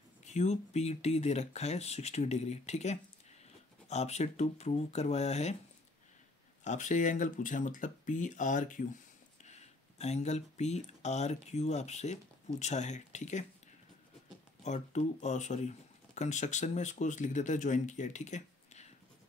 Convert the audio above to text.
QPT दे रखा है 60 degree, ठीक है। आपसे टू प्रूव करवाया है, आपसे ये एंगल पूछा है, मतलब PRQ, angle PRQ आपसे पूछा है, ठीक है। और to sorry construction में इसको लिख देते हैं ज्वाइन किया है, ठीक है।